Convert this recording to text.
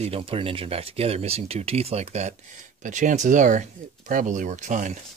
You don't put an engine back together missing two teeth like that, but chances are it probably worked fine.